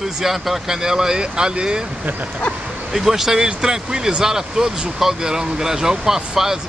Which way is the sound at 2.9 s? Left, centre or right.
Centre.